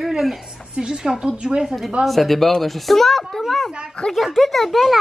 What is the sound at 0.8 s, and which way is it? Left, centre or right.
Speech, right.